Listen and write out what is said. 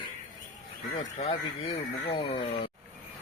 முகம் டிராஃபிக்கு முகம்.